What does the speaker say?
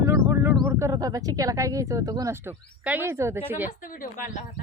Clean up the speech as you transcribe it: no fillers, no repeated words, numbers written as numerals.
लुडबुड लुडबुड करत होता. चिक्याला काय घ्यायचं होतं गुणाष्टोक? काय घ्यायचं होतं चिक्या? मस्त व्हिडिओ काढला होता.